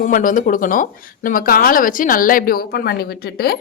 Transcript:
Moment வந்து கொடுக்கணும். நம்ம காலை வச்சு நல்லா இப்படி ஓப்பன் பண்ணி விட்டுட்டு.